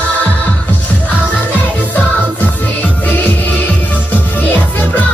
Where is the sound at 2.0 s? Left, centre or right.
Left.